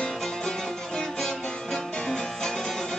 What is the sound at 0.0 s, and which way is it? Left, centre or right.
Music, centre.